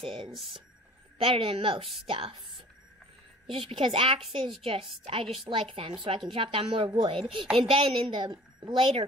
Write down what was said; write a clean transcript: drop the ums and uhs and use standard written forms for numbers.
Better than most stuff. Just because axes, I just like them, so I can chop down more wood. And then in the later